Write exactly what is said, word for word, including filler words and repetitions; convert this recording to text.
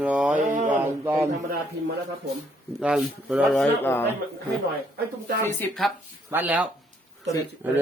ร้อยบาทตอน ธรรมดาพิมพ์มาแล้วครับผม ตอนคนละร้อยบาท ให้หน่อยไอ้ตุ้มตาม สี่สิบครับวัดแล้ว ตัวไหน